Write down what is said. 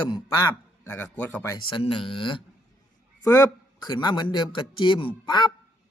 มปั๊บ แล้วก็กดเข้าไปเสนอ ฟึบขึ้นมาเหมือนเดิมก็จิ้มปั๊บ